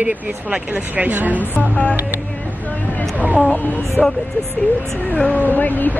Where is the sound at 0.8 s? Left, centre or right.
Right.